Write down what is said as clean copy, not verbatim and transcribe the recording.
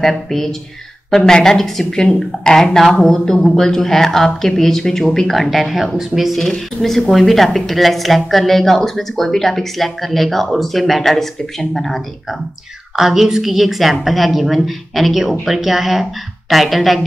Web page पर Meta description add ना हो तो गूगल जो है आपके पेज पे जो भी कंटेंट है उसमें से कोई भी टॉपिक सेलेक्ट कर लेगा, उसमें से कोई भी टॉपिक सेलेक्ट कर लेगा और उसे मेटा डिस्क्रिप्शन बना देगा। आगे उसकी ये एग्जांपल है गिवन, यानी कि ऊपर क्या है, टाइटल टैग।